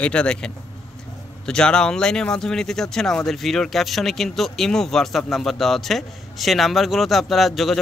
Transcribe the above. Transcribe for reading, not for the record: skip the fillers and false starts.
এটা দেখেন। তো যারা অনলাইনের মাধ্যমে নিতে চাচ্ছেন, আমাদের ভিডিওর ক্যাপশনে কিন্তু imo WhatsApp number দেওয়া আছে, সেই নাম্বারগুলোতে আপনারা যোগাযোগ।